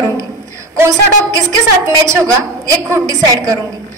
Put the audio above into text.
करूंगी। कौन सा टॉप किसके साथ मैच होगा, ये खुद डिसाइड करूंगी।